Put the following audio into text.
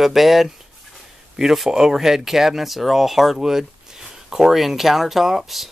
A bed, beautiful overhead cabinets. They're all hardwood Corian countertops.